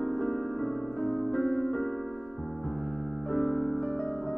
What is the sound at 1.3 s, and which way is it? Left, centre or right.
Music, left.